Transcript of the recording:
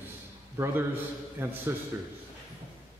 Brothers and sisters.